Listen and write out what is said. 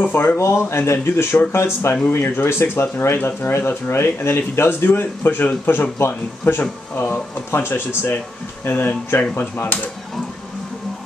A fireball and then do the shortcuts by moving your joysticks left and right, left and right, left and right. And then if he does do it, push a button, push a punch, I should say, and then Dragon Punch him out of it.